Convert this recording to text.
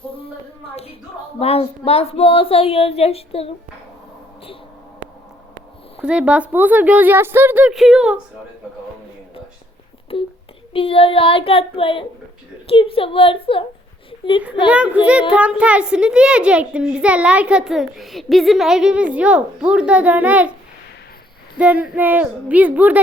Sorunların var. Bir dur Allah aşkına. Bas bu olsa gözyaşlarım. Kuzey basboğasa gözyaşları döküyor. Israr etme, kalalım diyeyim daha işte. Bize like atmayın. Kimse varsa lütfen bize Ben Kuzey tam tersini diyecektim. Bize like atın. Bizim evimiz yok. Burada döner. Biz burada.